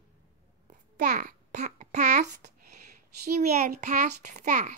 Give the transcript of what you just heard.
Past. She ran past fast.